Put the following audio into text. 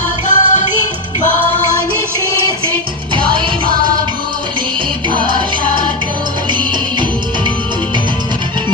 গাঙে বান এসেছে, জয় মা বলে ভাষা তরি।